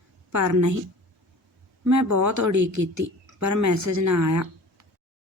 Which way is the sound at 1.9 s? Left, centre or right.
Right.